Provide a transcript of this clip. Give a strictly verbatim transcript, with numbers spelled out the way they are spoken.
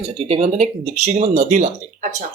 तिथे गेल्यानंतर एक दीक्षित नदी लागते. अच्छा.